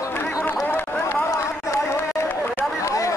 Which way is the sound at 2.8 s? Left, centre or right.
Left.